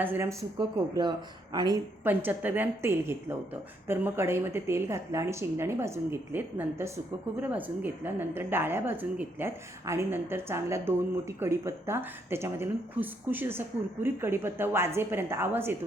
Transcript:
50 gram सुकं खोबरं आणि 75 ग्रॅम तेल घेतलं होतं. तर मग कढईमध्ये तेल घातलं आणि शेंगदाणे भाजून घेतलेत. नंतर सुकं खोबरं भाजून घेतलं, नंतर डाळ्या भाजून घेतल्यात आणि नंतर चांगला दोन मोठी कढीपत्ता त्याच्यामध्ये घालून खुसखुशीत असा कुरकुरीत कढीपत्ता वाजेपर्यंत आवाज येतो.